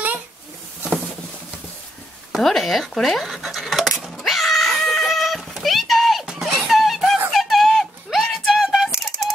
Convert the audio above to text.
どれ？これ？うわー、痛い痛い、助けて、メルちゃん助けて。